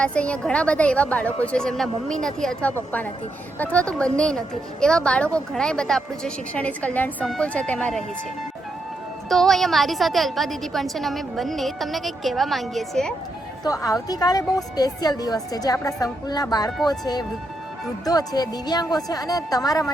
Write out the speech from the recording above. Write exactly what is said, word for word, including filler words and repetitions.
પાસે અહીંયા ઘણા બધા એવા બાળકો છે જેમના મમ્મી નથી અથવા પપ્પા નથી અથવા તો બંને નથી. એવા બાળકો ઘણા બધા આપણું જે શિક્ષણ જ કલ્યાણ સંકુલ છે તેમાં રહે છે. તો અહીંયા મારી સાથે અલ્પા દીદી પણ છે અને અમે બંને તમને કંઈક કહેવા માંગીએ છીએ. તો આવતીકાલે બહુ સ્પેશિયલ દિવસ છે, જે આપણા સંકુલના બાળકો છે, વૃ- વૃદ્ધો છે, દિવ્યાંગો છે અને તમારા.